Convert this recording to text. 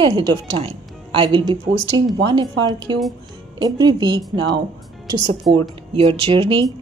Ahead of time. I will be posting one FRQ every week now to support your journey.